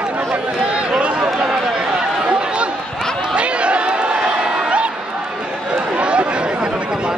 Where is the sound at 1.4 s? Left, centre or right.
Centre.